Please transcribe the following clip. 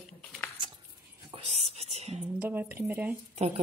Господи. Ну, давай примеряй. Так,